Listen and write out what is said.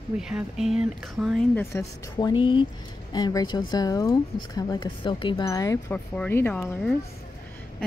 We have Anne Klein. This is 20, and Rachel Zoe. It's kind of like a silky vibe for $40.